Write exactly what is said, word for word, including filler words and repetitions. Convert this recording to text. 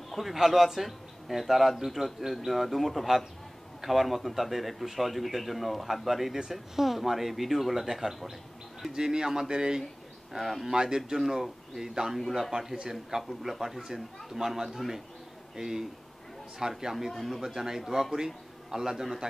খুবই ভালো আছে। তারা দুটো দুমুঠো ভাত খাওয়ার মতন তাদের একটু সহযোগিতার জন্য হাত বাড়িয়ে দিয়েছে তোমার এই ভিডিওগুলো দেখার পরে। যিনি আমাদের এই মায়েদের জন্য এই দানগুলা পাঠিয়েছেন, কাপড়গুলো পাঠিয়েছেন তোমার মাধ্যমে, এই স্যারকে আমি ধন্যবাদ জানাই, দোয়া করি আল্লাহ যেন।